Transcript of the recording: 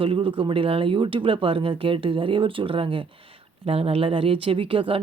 சொல்லிக் கொடுக்க முடியல. அதனால் யூடியூப்பில் பாருங்கள், கேட்டு நிறைய பேர் சொல்கிறாங்க, நாங்கள் நல்லா நிறைய செபிக்க.